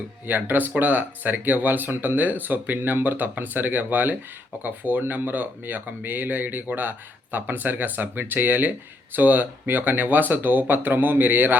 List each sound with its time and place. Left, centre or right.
0.3 s speech: right